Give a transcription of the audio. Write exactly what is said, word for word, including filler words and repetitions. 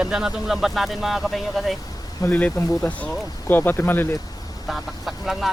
Ganda na tong lambat natin mga kapengyo kasi. Maliliit ang butas. Oo. Kuha pati maliliit. Tataktak lang.